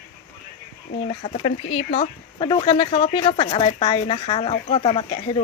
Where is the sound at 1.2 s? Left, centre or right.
Left.